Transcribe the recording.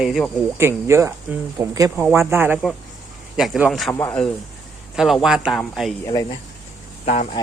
ที่แบบโอ้โหเก่งเยอะผมแค่พอวาดได้แล้วก็ อยากจะลองทำว่า เออ ถ้าเราวาดตามไอ้อะไรนะ ตามไอ